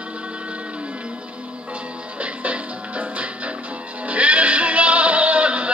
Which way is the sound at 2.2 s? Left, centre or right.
Right.